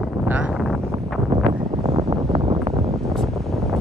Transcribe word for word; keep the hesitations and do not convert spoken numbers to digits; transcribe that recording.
Đó.